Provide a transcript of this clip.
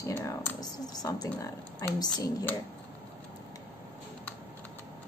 You know, this is something that I'm seeing here.